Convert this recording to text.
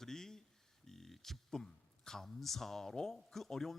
기쁨, 감사로 그 어려운